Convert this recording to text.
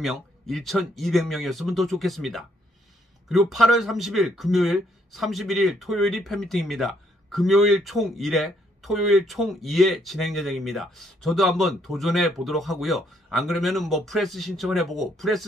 명, 1200명이었으면 더 좋겠습니다. 그리고 8월 30일 금요일, 31일 토요일이 팬미팅입니다. 금요일 총 1회, 토요일 총 2회 진행 예정입니다. 저도 한번 도전해 보도록 하고요. 안 그러면은 뭐 프레스 신청을 해보고, 프레스